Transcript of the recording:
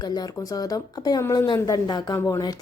എല്ലാവർക്കും സ്വാഗതം. അപ്പോൾ നമ്മളിന്ന് എന്താ ഉണ്ടാക്കാൻ പോണേ?